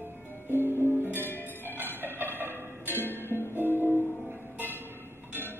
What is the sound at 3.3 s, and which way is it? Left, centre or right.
Music, left.